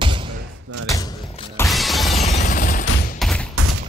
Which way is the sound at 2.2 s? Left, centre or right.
Left.